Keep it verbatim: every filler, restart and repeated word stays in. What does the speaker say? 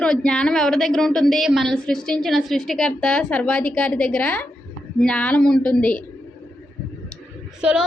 జ్ఞానం ఎవరి దగ్గర ఉంటుంది? మనల్ని సృష్టించిన సృష్టికర్త సర్వాధికారి దగ్గర జ్ఞానం ఉంటుంది. సొలో.